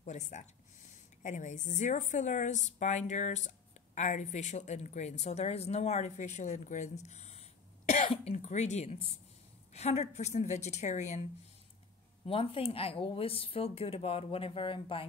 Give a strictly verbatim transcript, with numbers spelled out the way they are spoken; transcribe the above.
What is that? Anyways, zero fillers, binders, artificial ingredients. So there is no artificial ingredients. Ingredients. hundred percent vegetarian. One thing I always feel good about whenever I'm buying